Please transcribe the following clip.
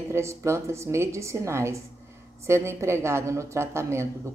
Entre as plantas medicinais, sendo empregado no tratamento do